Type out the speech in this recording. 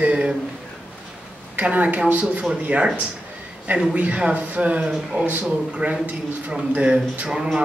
Canada Council for the Arts, and we have also granting from the Toronto.